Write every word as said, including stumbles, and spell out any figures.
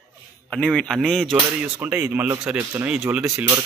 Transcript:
అన్ని అన్ని జ్యువెలరీ చూసుకుంటే ఇది మళ్ళీ ఒకసారి చెప్తున్నాను, ఈ జ్యువెలరీ సిల్వర్.